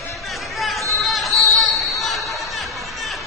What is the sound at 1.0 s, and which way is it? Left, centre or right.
Music, centre.